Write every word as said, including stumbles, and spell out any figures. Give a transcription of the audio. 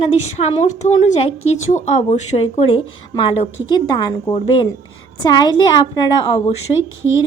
আপনাদের সামর্থ্য অনুযায়ী কিছু অবশ্যই করে মা লক্ষ্মীকে দান করবেন। চাইলে আপনারা অবশ্যই ক্ষীর।